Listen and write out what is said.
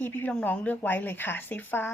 ที่พี่ๆน้องๆเลือกไว้เลยค่ะ สีฟ้า